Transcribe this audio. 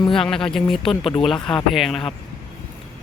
เมืองนะครับ ยังมีต้นประดู่ราคาแพงนะครับ